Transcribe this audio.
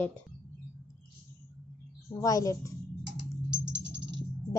Violet.